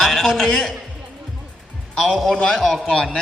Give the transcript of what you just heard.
คนนี้ เอาโอน้อยออกก่อนนะ.